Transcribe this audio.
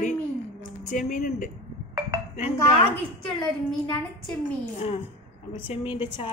ചെമ്മീനുണ്ട്. ഇഷ്ടമുള്ള ഒരു മീനാണ് ചെമ്മീൻ. അപ്പോൾ ചെമ്മീന്റെ.